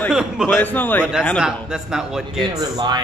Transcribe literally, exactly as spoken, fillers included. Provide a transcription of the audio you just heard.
Like, but, but it's not like but that's Annabelle. Not, that's not what gets.